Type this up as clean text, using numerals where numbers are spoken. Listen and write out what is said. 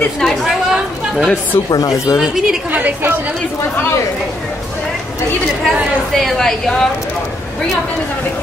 It's nice, Joel. Man, it's super nice, baby. Like, we need to come on vacation at least once a year. Like, even the pastor was saying, like, y'all, bring your families on vacation.